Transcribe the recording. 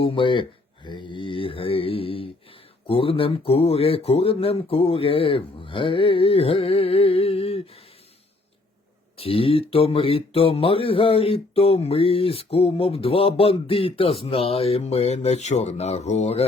Гей, гей, курнем куре, гей, гей. Тіто, Мріто, Маргарито, ми з кумом два бандита, знає мене Чорна гора.